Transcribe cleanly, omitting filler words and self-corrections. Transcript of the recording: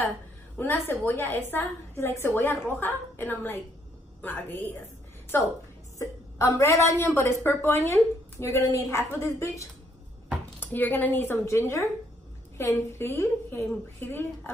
Una cebolla esa, like cebolla roja, and I'm like, my goodness. So, red onion, but it's purple onion. You're gonna need half of this bitch. You're gonna need some ginger, jengibre.